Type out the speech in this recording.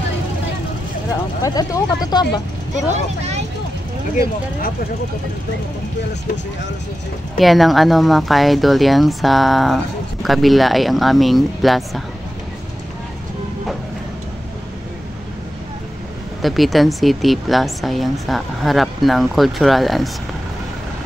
Tara, oh. Pat ato oh, katuto ba? Turo. Lagi mo, apas ako papunta mo pampi alas 12, alas 11. Yan ang ano mga ka-idol, yang sa kabila ay ang aming plaza. Dapitan City Plaza, yang sa harap ng Cultural and Sport.